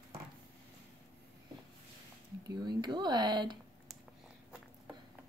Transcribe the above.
You're doing good.